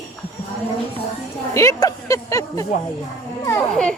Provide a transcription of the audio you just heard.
Itu. Buah.